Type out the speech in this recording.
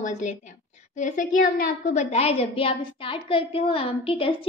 समझ लेते हैं। तो जैसा कि हमने आपको बताया, जब भी आप स्टार्ट करते हो MMT testing.